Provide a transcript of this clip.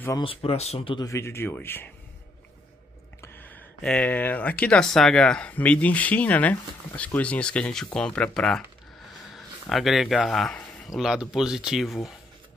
Vamos pro assunto do vídeo de hoje. Aqui da saga Made in China, né? As coisinhas que a gente compra pra agregar o lado positivo.